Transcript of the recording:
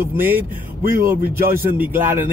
Made. We will rejoice and be glad in